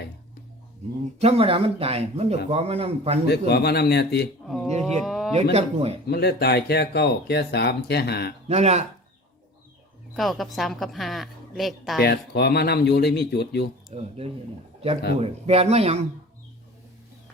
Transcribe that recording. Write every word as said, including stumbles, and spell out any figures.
ธรรมดามันตาย มันจะขอมานำฟัน เลยขอมานำแน่ตี เดี๋ยวเฮ็ดเดี๋ยวจับหน่วย มันเลยตายแค่เก้าแค่สามแค่ห้า นั่นล่ะ เก้ากับสามกับห้าเลขตาย แปดขอมานำอยู่เลยมีจุดอยู่ เออเดี๋ยวจัดคู่เลยแปดมาหยัง